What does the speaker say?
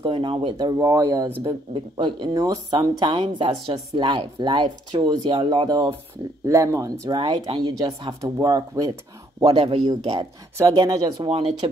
Going on with the royals, but you know, sometimes that's just life. Life throws you a lot of lemons, right? And you just have to work with whatever you get. So again, I just wanted to